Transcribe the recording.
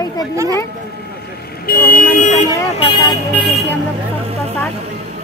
का दिन है तो हनुमान दुकान है प्रसाद। देखिए हम लोग सब प्रसाद।